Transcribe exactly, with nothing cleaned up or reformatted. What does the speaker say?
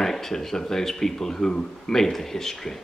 Characters of those people who made the history.